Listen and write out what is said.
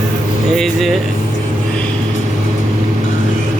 এই যে।